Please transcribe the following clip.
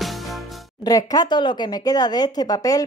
Rescato lo que me queda de este papel.